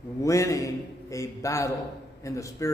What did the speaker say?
Winning a battle in the spiritual.